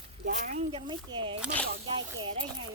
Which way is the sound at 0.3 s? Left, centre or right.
Right.